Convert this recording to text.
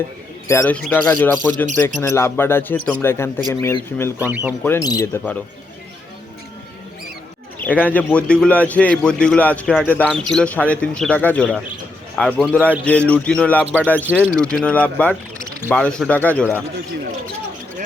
1300 টাকা জোড়া পর্যন্ত এখানে লাভবার্ড আছে। তোমরা এখান থেকে male female confirm করে নিয়ে যেতে পারো। এখানে যে বদ্যিগুলো আছে, এই বদ্যিগুলো আজকের হাটে দাম ছিল 350 টাকা জোড়া। আর বন্ধুরা, যে লুটিনো লাভবার্ড আছে, লুটিনো লাভবার্ড 1200 টাকা জোড়া।